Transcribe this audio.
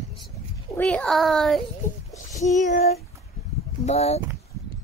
We are here, but.